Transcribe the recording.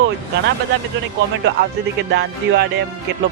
ઘણા બધા મિત્રોની કોમેન્ટો આવતી હતી કે દાંતીવાડા ડેમ કેટલો.